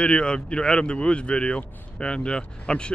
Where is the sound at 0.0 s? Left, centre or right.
Centre.